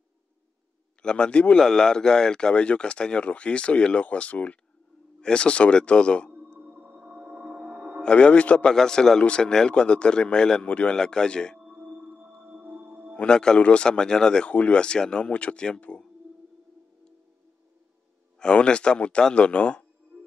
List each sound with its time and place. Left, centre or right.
1.0 s speech: centre
6.6 s whale vocalization: right
7.0 s music: centre
8.0 s a man's voice: centre
8.7 s speech: centre
12.4 s music: right
13.1 s speech: centre
18.4 s a man's voice: centre